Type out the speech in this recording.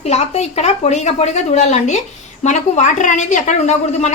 Cloth ఇక్కడ పొడిగా పొడిగా చూడాలండి. మనకు వాటర్ అనేది ఎక్కడ ఉండకూడదు. మన